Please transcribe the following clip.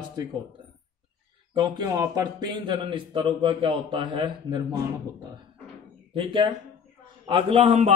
होते हैं, क्योंकि वहां पर तीन जनन स्तरों का क्या होता है, निर्माण होता है। ठीक है, अगला हम।